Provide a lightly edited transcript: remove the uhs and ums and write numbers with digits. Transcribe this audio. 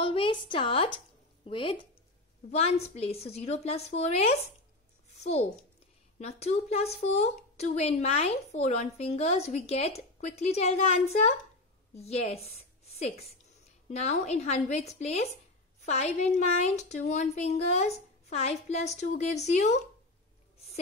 Always start with ones place. So 0 plus 4 is 4. Now 2 plus 4, 2 in mind, 4 on fingers, we get, quickly tell the answer. Yes, 6. Now in hundreds place, 5 in mind, 2 on fingers, 5 plus 2 gives you